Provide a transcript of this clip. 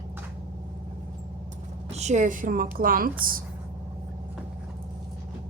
Ще є фірма Кланц.